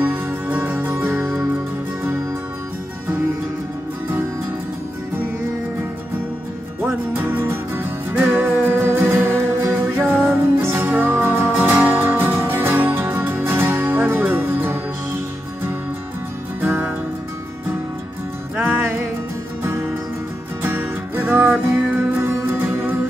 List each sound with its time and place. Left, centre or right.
0.0 s music: right
6.8 s music: right
19.6 s music: right